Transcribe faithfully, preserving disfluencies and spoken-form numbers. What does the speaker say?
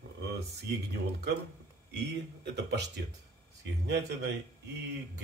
С ягненком. И это паштет с ягнятиной и